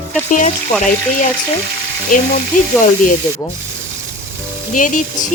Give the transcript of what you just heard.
একটা পেঁয়াজ কড়াইতেই আছে, এর মধ্যেই জল দিয়ে দেব। দিয়ে দিচ্ছি।